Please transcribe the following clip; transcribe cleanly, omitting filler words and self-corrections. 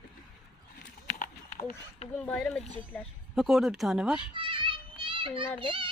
Of, bugün bayram edecekler. Bak orada bir tane var. Nerede?